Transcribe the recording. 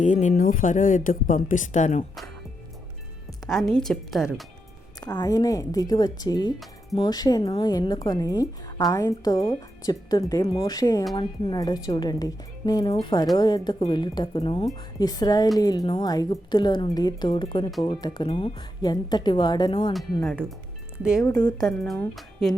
నిన్ను ఫరో యొద్దకు పంపిస్తాను అని చెప్తారు. ఆయనే దిగివచ్చి మోషేను ఎన్నుకొని ఆయనతో చెప్తుంటే మోషే ఏమంటున్నాడో చూడండి. నేను ఫరో యొద్దకు వెళ్ళుటకును ఇశ్రాయేలీయులను ఐగుప్తులో నుండి తోడుకొని పోవుటకును ఎంతటి వాడను అంటున్నాడు. దేవుడు తనను